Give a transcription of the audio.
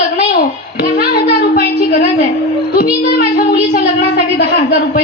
लग्न आहे हो, 10,000 रुपयांची गरज आहे. तुम्ही जर माझ्या मुलीच्या लग्नासाठी 10,000 रुपये.